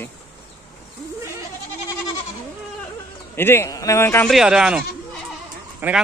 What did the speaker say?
Ini nang country ada anu. Nang.